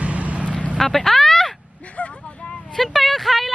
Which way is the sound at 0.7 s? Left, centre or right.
Centre.